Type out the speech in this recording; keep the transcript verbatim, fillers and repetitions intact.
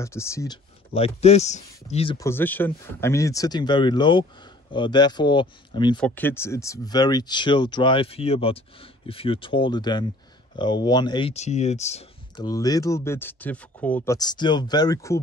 Have the seat like this, easy position. I mean, it's sitting very low. Uh, therefore, I mean, for kids, it's very chill drive here. But if you're taller than uh, one eighty, it's a little bit difficult, but still very cool.